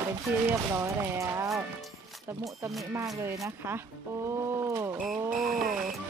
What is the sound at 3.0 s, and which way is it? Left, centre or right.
Speech, right.